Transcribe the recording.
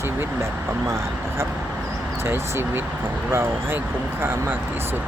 ชีวิตแบบประมาทนะครับ ใช้ชีวิตของเราให้คุ้มค่ามากที่สุด